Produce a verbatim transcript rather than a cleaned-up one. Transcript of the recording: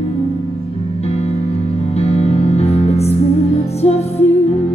It's been a tough few.